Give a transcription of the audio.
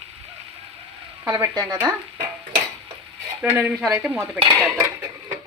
కలబెట్టాం కదా, 2 నిమిషాలు అయితే మూత పెట్టేసేద్దాం.